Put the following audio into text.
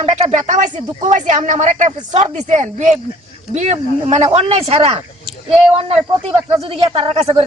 আমরা একটা ব্যথা পাইছি, দুঃখ পাইছি, আপনি আমার একটা চর দিছেন বিয়ে মানে অন্যায় ছাড়া। এই অন্যায়ের প্রতিবাদটা যদি গিয়ে তার কাছে করে।